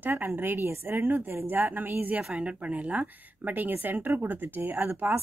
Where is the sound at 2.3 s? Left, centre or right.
Right.